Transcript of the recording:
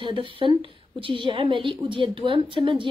هذا فن وتيجي عملي وديال الدوام. الثمن.